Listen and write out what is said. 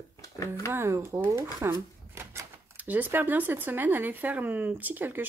20 €. J'espère bien cette semaine aller faire un petit quelque